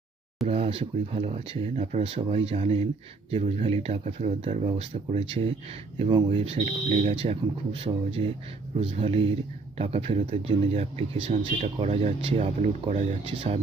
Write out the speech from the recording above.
আশা করি ভালো আছেন। আপনারা সবাই জানেন যে রোজভ্যালি টাকা ফেরত দেওয়ার ব্যবস্থা করেছে এবং ওয়েবসাইট খুলে গেছে। এখন খুব সহজে রোজভ্যালির টাকা ফেরতের জন্য যে অ্যাপ্লিকেশান সেটা করা যাচ্ছে, আপলোড করা যাচ্ছে।